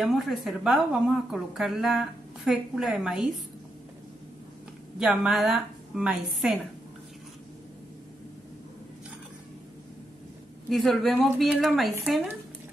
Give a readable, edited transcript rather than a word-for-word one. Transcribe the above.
Hemos reservado, vamos a colocar la fécula de maíz llamada maicena. Disolvemos bien la maicena.